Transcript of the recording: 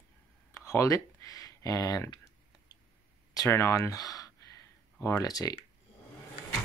Hold it and turn on, or let's say.